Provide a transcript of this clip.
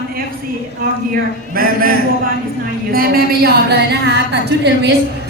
FC are here. แม่แม่ And Boban is 9 years old. แม่แม่ไม่ยอมเลยนะคะ ตัดชุดเอลวิส.